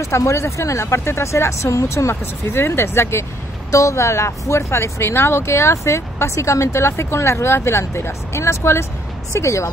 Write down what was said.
Los tambores de freno en la parte trasera son mucho más que suficientes, ya que toda la fuerza de frenado que hace, básicamente lo hace con las ruedas delanteras, en las cuales sí que lleva.